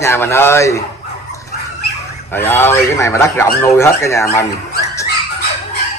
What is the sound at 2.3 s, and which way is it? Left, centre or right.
Speech, centre.